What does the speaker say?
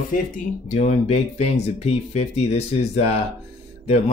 50 doing big things at P50. This is their